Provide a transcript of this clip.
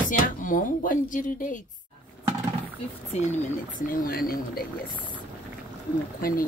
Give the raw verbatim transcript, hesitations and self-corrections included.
Sia mɔmbɔ ngyiri date fifteen minutes ne nwa ne ho dɛ yes, nkwan.